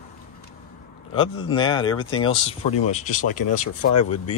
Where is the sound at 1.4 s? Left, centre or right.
Centre.